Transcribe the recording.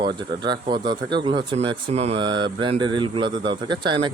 যেটা ড্রাগ পাওয়ার দেওয়া থাকে, ওগুলো হচ্ছে ম্যাক্সিমাম ব্র্যান্ডের রিলগুলোতে দেওয়া থাকে। চায়না।